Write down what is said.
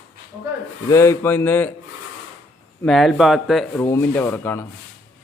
ഇത് ഇപ്പോൾ ഇന്ന് മേൽഭാഗത്തെ റൂമിന്റെ വർക്കാണ്.